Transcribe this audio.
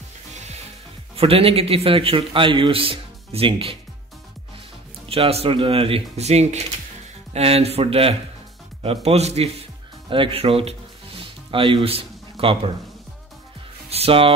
For the negative electrode I use zinc, just ordinary zinc, and for the positive electrode I use copper. So